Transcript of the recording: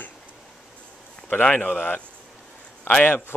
But I know that. I have